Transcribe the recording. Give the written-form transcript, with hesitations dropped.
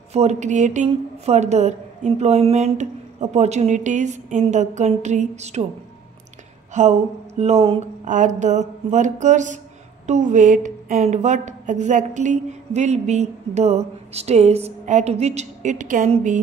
For creating further employment opportunities in the country. Stop. How long are the workers to wait and what exactly will be the stage at which it can be